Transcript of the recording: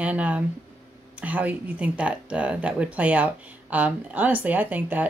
how you think that that would play out. Honestly, I think that